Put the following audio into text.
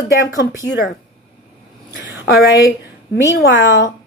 Damn computer. All right. Meanwhile,